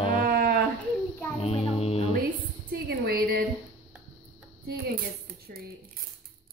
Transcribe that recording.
At least Tegan waited. Tegan gets the treat.